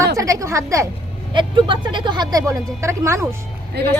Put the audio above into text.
বাচ্চার গায়ে কেউ হাত দেয়? একটু বাচ্চার গায়ে কেউ হাত দেয় বলেন যে তারা কি মানুষ?